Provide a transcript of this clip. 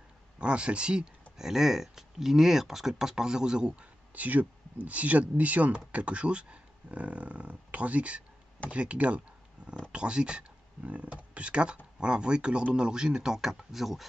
Voilà, celle-ci, elle est linéaire parce qu'elle passe par 0, 0. Si j'additionne quelque chose, 3x, y égale 3x plus 4, voilà, vous voyez que l'ordonnée à l'origine est en 4, 0.